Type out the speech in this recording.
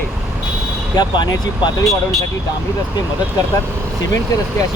त्या पाण्याची पातळी वाढवण्यासाठी डांबरी रस्ते मदत करतात. सिमेंटचे रस्ते अशी.